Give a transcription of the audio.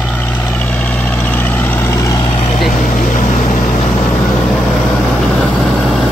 ये देख लीजिए।